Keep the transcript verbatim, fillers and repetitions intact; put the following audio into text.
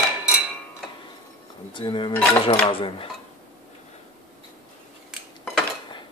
Kontynuujemy za żelazem.